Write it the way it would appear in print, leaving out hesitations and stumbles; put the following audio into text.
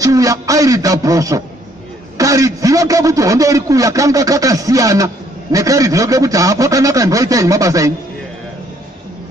Ichiuya airidza bhosvo. Karidziro kekuti hondo iri kuuya kanga kakasiyana nekaridziro kekuti hakwakanaka, ndoitai mabasa enyu.